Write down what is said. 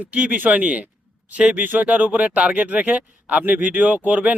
কি বিষয় নিয়ে, সেই বিষয়টার উপরে টার্গেট রেখে আপনি ভিডিও করবেন।